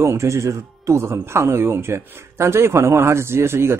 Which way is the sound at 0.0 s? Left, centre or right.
Right.